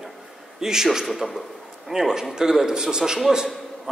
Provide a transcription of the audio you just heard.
И еще что-то было. Неважно. Когда это все сошлось,